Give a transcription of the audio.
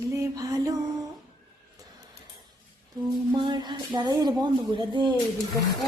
ভালো তোমার দাঁড়াই, বন্ধ করে দে।